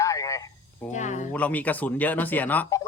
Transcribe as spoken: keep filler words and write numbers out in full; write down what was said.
ได้ไง โอ้เรามีกระสุนเยอะเนาะเสียเนาะ